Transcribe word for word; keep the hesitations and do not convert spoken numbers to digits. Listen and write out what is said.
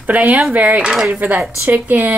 But I am very excited for that chicken.